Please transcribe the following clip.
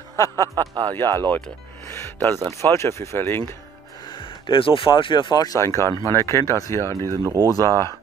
Ja, Leute, das ist ein falscher Pfifferling. Der ist so falsch, wie er falsch sein kann. Man erkennt das hier an diesen rosa.